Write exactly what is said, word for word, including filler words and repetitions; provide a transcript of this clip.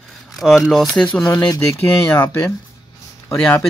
Losses उन्होंने देखे हैं यहाँ पे। और यहाँ पे।